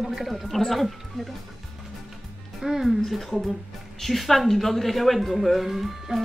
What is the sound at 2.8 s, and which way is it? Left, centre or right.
Speech, centre.